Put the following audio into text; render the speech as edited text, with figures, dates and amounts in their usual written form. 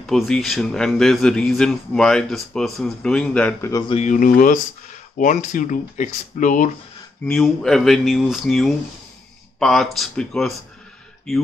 Position, and there's a reason why this person's doing that, because the universe wants you to explore new avenues, new paths, because you